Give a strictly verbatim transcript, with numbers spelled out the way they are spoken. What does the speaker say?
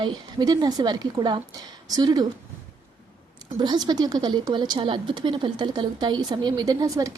మిథున రాశి వారికి కూడా సూర్యుడు బృహస్పతి యొక్క కలయిక వల్ల చాలా అద్భుతమైన ఫలితాలు కలుగుతాయి. ఈ సమయం మిథున రాశి వారికి.